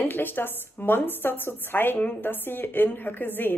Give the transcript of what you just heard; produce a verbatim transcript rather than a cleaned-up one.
Endlich das Monster zu zeigen, das sie in Höcke sehen.